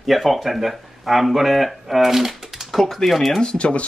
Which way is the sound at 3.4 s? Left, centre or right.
Left.